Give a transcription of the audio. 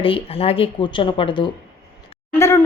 అలాగే కూర్చొనకూడదు. అందరూ.